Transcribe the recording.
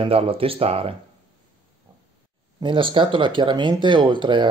Andarlo a testare. Nella scatola chiaramente, oltre